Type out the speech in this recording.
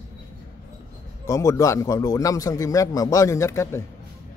Có một đoạn khoảng độ 5 cm mà bao nhiêu nhát cắt đây.